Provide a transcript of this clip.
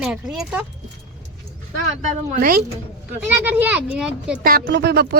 નીકળીએ તો નહીં. તાપનું પછી બપોર.